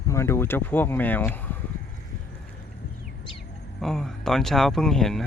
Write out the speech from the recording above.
มาดูเจ้าพวกแมว ตอนเช้าเพิ่งเห็น